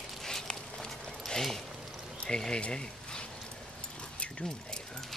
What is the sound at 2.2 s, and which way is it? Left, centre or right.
Speech, centre.